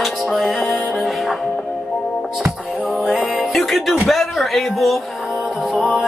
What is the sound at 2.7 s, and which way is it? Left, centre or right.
Music, centre.